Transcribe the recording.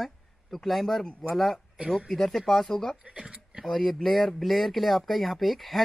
तो क्लाइंबर वाला रोप इधर से पास होगा और ये ब्लेयर के लिए आपका यहाँ पे एक हैंड।